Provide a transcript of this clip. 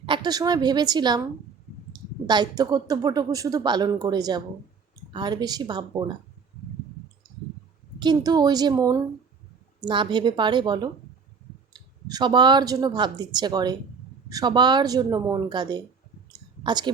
একটা সময় ভেবেছিলাম দায়িত্ব কর্তব্যটুকু শুধু পালন করে যাব, আর বেশি ভাববো না। কিন্তু ওই যে মন না ভেবে পারে বলো? সবার জন্য ভাবতে ইচ্ছে করে, সবার জন্য মন কাঁদে। আজকে।